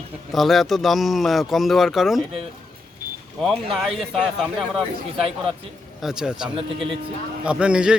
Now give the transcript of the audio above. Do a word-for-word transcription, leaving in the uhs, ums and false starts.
তাহলে এত দাম আহ, কম দেওয়ার কারণ? এটা কম না, এই যে সা- সামনে আমরা সিঁচাই করাচ্ছি। আচ্ছা আচ্ছা। সামনে থেকে নিচ্ছি। আপনার নিজেই।